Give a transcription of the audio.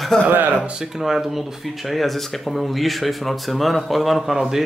Galera, você que não é do mundo fit aí, às vezes quer comer um lixo aí final de semana, corre lá no canal dele.